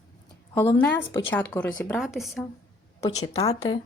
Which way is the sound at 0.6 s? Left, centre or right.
Centre.